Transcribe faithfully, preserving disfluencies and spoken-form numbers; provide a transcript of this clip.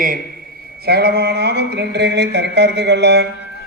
சகலமான ஆபத்து நின்று எங்களை தற்காத்து கொள்ள.